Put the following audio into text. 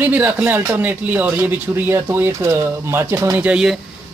भी रख लें अल्टरनेटली, और ये भी छुरी है, तो एक माचिस होनी चाहिए।